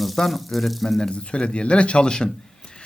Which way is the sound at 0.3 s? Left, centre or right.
Centre.